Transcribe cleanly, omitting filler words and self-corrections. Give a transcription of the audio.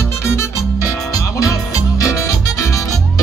¡Vámonos!